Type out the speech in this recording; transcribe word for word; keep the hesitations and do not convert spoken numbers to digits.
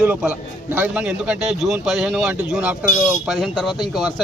లోపల మ్యాక్సిమం, ఎందుకంటే జూన్ పదిహేను అంటే జూన్ ఆఫ్టర్ పదిహేను తర్వాత ఇంకా వర్ష.